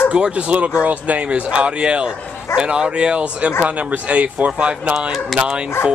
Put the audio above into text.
Gorgeous little girl's name is Ariel, and Ariel's impound number is A45994.